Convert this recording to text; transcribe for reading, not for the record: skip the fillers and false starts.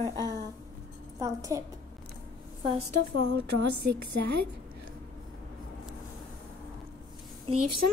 A felt tip. First of all, draw a zigzag. Leave some